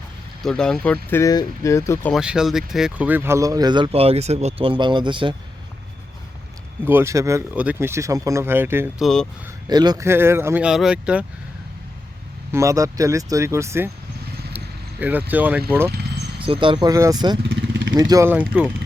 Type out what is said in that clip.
তো ডানফোর্ড 3 যেহেতু কমার্শিয়াল দিক থেকে খুবই ভালো রেজাল্ট পাওয়া গেছে বর্তমান বাংলাদেশে, গোল শেপের অধিক মিষ্টি সম্পন্ন ভ্যারাইটি। তো এই লক্ষ্যে এর আমি আরও একটা মাদার টেলিস তৈরি করছি, এটা হচ্ছে অনেক বড়। সো তারপরে আছে মিজোয়ালাং 2।